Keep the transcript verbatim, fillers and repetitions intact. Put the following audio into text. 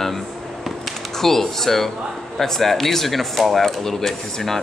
Um, cool, so that's that. And these are gonna fall out a little bit because they're not